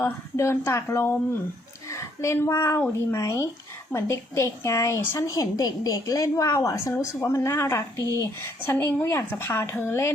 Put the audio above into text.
เดินตากลม เล่นว่าวดีไหม เหมือนเด็กๆไง ฉันเห็นเด็กๆเล่นว่าวอ่ะ ฉันรู้สึกว่ามันน่ารักดี ฉันเองก็อยากจะพาเธอเล่น